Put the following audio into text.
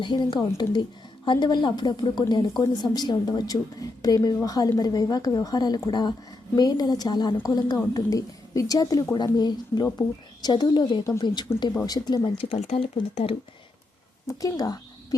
బలహీనంగా ఉంటుంది. అందువల్ల అప్పుడప్పుడు కొన్ని అనుకోని సమస్యలు ఉండవచ్చు. ప్రేమ వివాహాలు మరియు వైవాహిక వ్యవహారాలు కూడా మే నెల చాలా అనుకూలంగా ఉంటుంది. విద్యార్థులు కూడా మే లోపు చదువులో వేగం పెంచుకుంటే భవిష్యత్తులో మంచి ఫలితాలు పొందుతారు. ముఖ్యంగా.